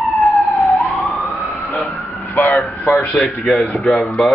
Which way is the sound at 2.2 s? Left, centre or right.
Left.